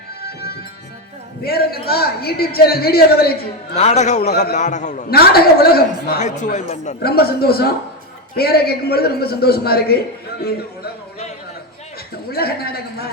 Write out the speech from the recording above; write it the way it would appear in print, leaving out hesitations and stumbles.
வேற என்னப்பா? YouTube channel video coverage. நாடக உலகம், நாடக உலகம், நாடக உலகம். நகைச்சுவை மன்னன். ரொம்ப சந்தோஷம். பேரை கேட்கும் பொழுது ரொம்ப சந்தோஷமா இருக்கு. உலக நாடகமா?